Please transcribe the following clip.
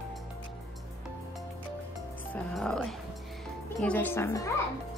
So these are some.